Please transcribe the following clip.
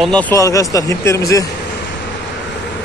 Ondan sonra arkadaşlar Hintlerimizi